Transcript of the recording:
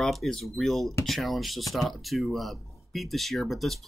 Is a real challenge to beat this year, but this